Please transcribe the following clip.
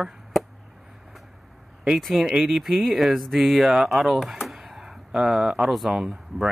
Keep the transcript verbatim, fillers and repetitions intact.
eighteen eighty p is the uh, auto uh, AutoZone brand.